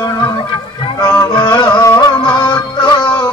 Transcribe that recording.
ପ୍ରବଳ ମତ।